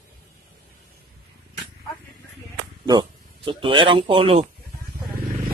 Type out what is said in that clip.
Loh, seduke 20.